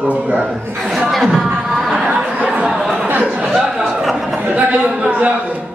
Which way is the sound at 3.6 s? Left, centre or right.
Centre.